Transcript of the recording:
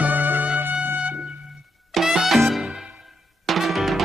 (no speech)